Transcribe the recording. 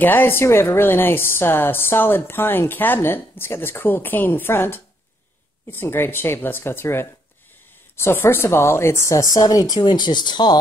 Guys, here we have a really nice solid pine cabinet. It's got this cool cane front. It's in great shape. Let's go through it. So first of all, it's 72 inches tall.